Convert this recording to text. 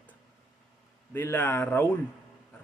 De la Raúl.